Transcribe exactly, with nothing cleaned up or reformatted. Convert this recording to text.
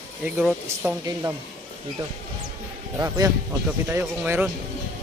Igorot Stone Kingdom. Dito. Tara kuya, magkape tayo kung mayroon.